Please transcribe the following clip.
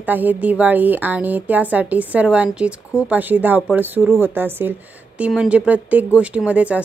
आहे दिवाळी आणि त्यासाठी सर्वांचीच खूप अशी धावपळ सुरू होत असेल, ती म्हणजे प्रत्येक गोष्टीमध्येच.